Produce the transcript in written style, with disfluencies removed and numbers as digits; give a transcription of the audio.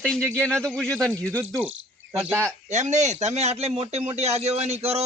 ત્રણ જગ્યાએ નતું પૂછ્યું, તને કીધું જ તું. પણ એમ નહીં, તમે આટલી મોટી મોટી આગેવાની કરો.